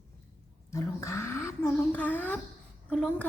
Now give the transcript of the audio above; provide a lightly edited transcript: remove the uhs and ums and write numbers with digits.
นอนลงครับ นอนลงครับ นอนลงค